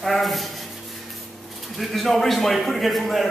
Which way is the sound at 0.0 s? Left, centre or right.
Centre.